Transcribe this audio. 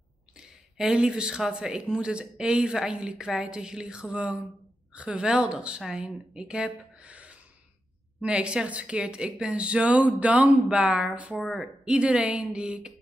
Hey lieve schatten, ik moet het even aan jullie kwijt dat jullie gewoon geweldig zijn. Nee, ik zeg het verkeerd. Ik ben zo dankbaar voor iedereen die ik